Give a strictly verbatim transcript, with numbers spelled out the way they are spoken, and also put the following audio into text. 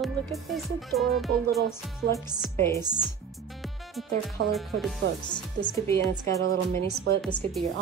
Look at this adorable little flex space with their color-coded books. This could be, and it's got a little mini split. This could be your